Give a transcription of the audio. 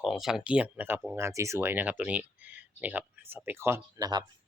ของช่างเกี้ยงนะครับผมงานสีสวยนะครับตัวนี้ นี่ครับสเปคคอนนะครับ